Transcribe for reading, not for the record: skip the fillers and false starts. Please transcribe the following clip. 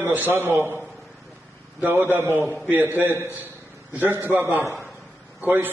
Samo da odamo pijetet žrtvama koji su